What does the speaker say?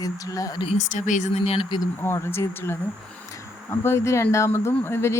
ചെയ്തിട്ടുള്ള ഒരു ഇൻസ്റ്റാ പേജിൽ തന്നെയാണ് ഇപ്പോൾ ഇതും ഓർഡർ ചെയ്തിട്ടുള്ളത്. അപ്പോൾ ഇത് രണ്ടാമതും ഇവർ.